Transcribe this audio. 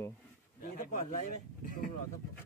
มีสปอตไลท์ไหมตรงหลอดสปอต